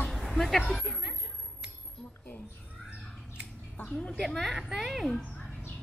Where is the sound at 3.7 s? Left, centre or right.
Left.